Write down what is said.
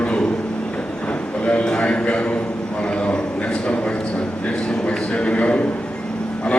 కళ్యాణ్ నాయక్ గారు, మన national vice chairman గారు. అలా.